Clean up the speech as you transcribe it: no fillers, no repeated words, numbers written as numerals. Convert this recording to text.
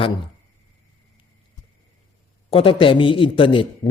ก็ตั้งแต่มีอินเทอร์เน็ต